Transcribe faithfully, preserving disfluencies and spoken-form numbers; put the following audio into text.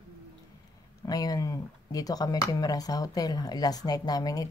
Ngayon, dito kami tumira sa hotel. Last night namin ito.